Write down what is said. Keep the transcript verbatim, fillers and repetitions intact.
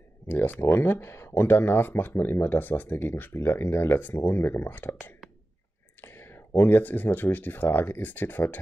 In der ersten Runde. Und danach macht man immer das, was der Gegenspieler in der letzten Runde gemacht hat. Und jetzt ist natürlich die Frage, ist Tit for